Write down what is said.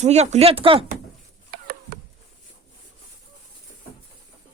Твоя клетка!